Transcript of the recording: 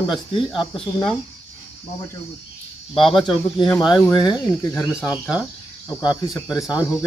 बस्ती, आपका शुभ नाम? बाबा चौबे। बाबा चौबे की हम आए हुए हैं। इनके घर में सांप था और काफ़ी सब परेशान हो गए।